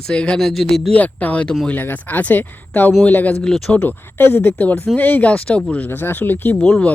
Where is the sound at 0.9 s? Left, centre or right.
Left.